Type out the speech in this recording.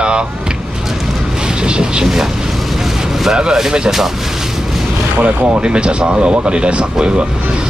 啊！谢谢，谢谢。来个，你欲食啥？我来看你欲食啥好，我家己来杀过好。